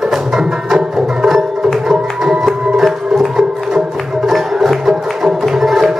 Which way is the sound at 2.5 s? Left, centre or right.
Centre.